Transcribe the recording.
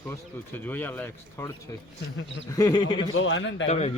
વસ્તુ છે, જોયા લાયક સ્થળ છે. બહુ આનંદ આવ્યો. તમે.